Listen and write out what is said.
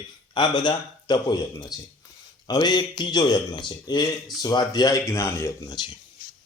આ બધા તપોયજ્ઞ છે. હવે એક ત્રીજો યજ્ઞ છે, એ સ્વાધ્યાય જ્ઞાન યજ્ઞ છે.